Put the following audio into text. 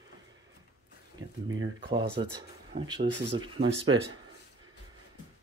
Get the mirrored closets. Actually, this is a nice space.